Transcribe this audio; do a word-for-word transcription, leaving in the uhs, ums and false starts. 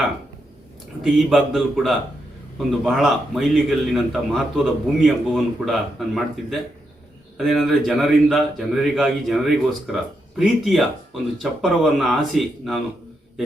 ಮತ್ತು ಈ ಭಾಗದಲ್ಲೂ ಕೂಡ ಒಂದು ಬಹಳ ಮೈಲಿಗಲ್ಲಿನಂಥ ಮಹತ್ವದ ಭೂಮಿ ಹಬ್ಬವನ್ನು ಕೂಡ ನಾನು ಮಾಡ್ತಿದ್ದೆ. ಅದೇನೆಂದರೆ, ಜನರಿಂದ ಜನರಿಗಾಗಿ ಜನರಿಗೋಸ್ಕರ ಪ್ರೀತಿಯ ಒಂದು ಚಪ್ಪರವನ್ನು ಹಾಸಿ ನಾನು.